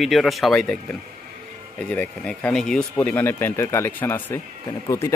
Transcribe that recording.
ভিডিওটা সবাই দেখবেন। এই যে দেখেন, এখানে হিউজ পরিমাণে প্যান্টের কালেকশন আছে। এখানে প্রতিটা